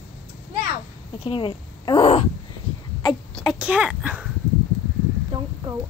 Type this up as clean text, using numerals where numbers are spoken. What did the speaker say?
Now. I can't even. Ugh. I can't. Don't go.